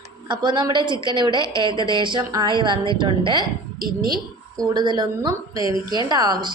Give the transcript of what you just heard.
അപ്പോൾ നമ്മുടെ ചിക്കൻ ഇവിടെ ഏകദേശം ആയി വന്നിട്ടുണ്ട്. ഇനി കൂടുതലൊന്നും വേവിക്കേണ്ട ആവശ്യം.